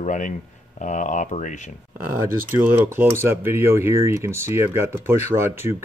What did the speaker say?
Running operation. Just do a little close-up video here. You can see I've got the pushrod tube